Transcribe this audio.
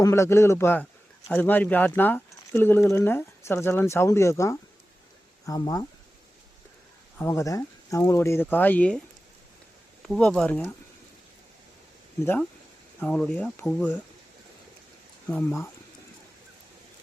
பொம்பளை கிளுகிளுப்பா அது மாதிரி இப்படி ஆட்டினா கிளு கிளுகிளுன்னு சல சலன்னு சவுண்டு கேட்கும். ஆமாம், அவங்க தான் அவங்களுடைய இது காய் பூவை பாருங்கள். இதுதான் அவங்களுடைய பூவு. ஆமாம்.